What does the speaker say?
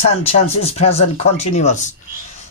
Sentence is present continuous.